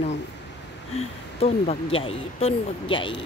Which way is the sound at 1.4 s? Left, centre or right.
Left.